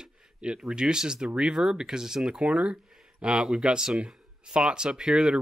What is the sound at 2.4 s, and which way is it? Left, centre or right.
Speech, right.